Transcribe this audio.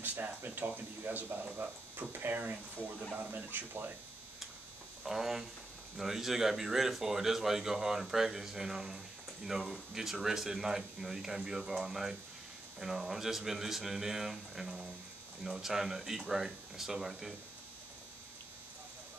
Staff been talking to you guys about preparing for the amount of minutes you play? You just gotta be ready for it. That's why you go hard in practice and, you know, get your rest at night. You know, you can't be up all night. And I've just been listening to them and, you know, trying to eat right and stuff like that.